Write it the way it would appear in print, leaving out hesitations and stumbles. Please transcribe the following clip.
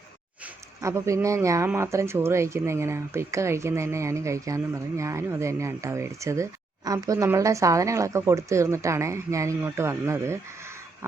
അപ്പോൾ പിന്നെ ഞാൻ മാത്രം ചോറ് കഴിക്കുന്നത് എങ്ങനെയാണ്? അപ്പോൾ ഇക്ക കഴിക്കുന്നത് തന്നെ ഞാനും കഴിക്കാമെന്ന് പറഞ്ഞ് ഞാനും അത് തന്നെയാണ് കേട്ടോ മേടിച്ചത്. അപ്പോൾ നമ്മളുടെ സാധനങ്ങളൊക്കെ കൊടുത്തു തീർന്നിട്ടാണ് ഞാനിങ്ങോട്ട് വന്നത്.